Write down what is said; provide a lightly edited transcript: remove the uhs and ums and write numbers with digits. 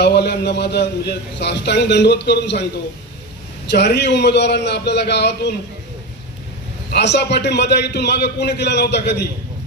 गाववाल्यांना माझा म्हणजे साष्टांग दंडवत करून सांगतो, चारही उमेदवारांना आपल्याला गावातून असा पाठिंबा द्या, इथून मागे कोणी दिला नव्हता कधी.